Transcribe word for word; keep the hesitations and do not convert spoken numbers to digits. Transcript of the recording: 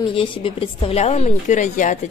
Я себе представляла маникюр азиата.